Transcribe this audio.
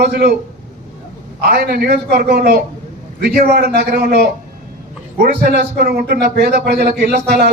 రోజులు ఆయన నియోజకవర్గంలో విజయవాడ నగరంలో గుడిసెలేసుకుని ఉంటున్న పేద ప్రజలకు ఇళ్ల స్థలాలు.